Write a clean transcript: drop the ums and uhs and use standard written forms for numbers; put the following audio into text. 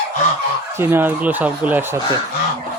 চীনা হাঁসগুলো সবগুলো একসাথে।